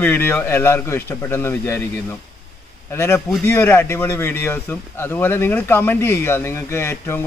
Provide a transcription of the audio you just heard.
Video എല്ലാവർക്കും ഇഷ്ടപ്പെട്ടെന്ന് വിചാരിക്കുന്നു. അന്നേരം പുതിയൊരു അടിപൊളി വീഡിയോസും അതുപോലെ നിങ്ങൾ കമൻറ്റ് ചെയ്യുക, നിങ്ങൾക്ക് ഏറ്റവും.